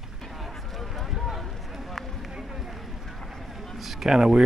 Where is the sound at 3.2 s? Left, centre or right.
Centre.